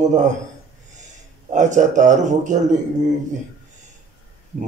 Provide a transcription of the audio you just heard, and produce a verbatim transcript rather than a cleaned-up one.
Da acha تعارف کیا۔